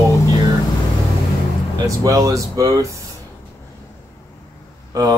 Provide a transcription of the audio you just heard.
Here, as well as both.